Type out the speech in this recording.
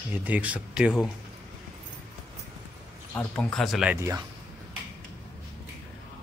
ये देख सकते हो, और पंखा चला दिया।